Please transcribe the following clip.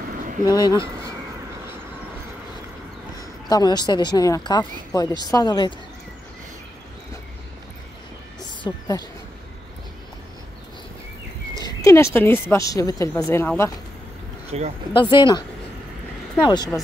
Milina. Tamo još sjediš negdje na kafu, pojedeš sladoled. Super. Ti nešto nisi baš ljubitelj bazena, al da? Čega? Bazena. Ne voliš u bazen.